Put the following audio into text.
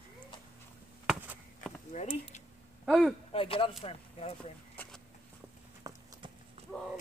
You ready? Oh. Alright, get out of frame. Get out of frame.